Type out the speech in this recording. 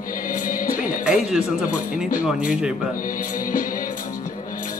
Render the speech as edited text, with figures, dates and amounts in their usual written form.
It's been ages since I put anything on YouTube, but.